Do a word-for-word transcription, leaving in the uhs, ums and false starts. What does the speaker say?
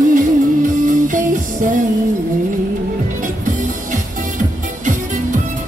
的想你。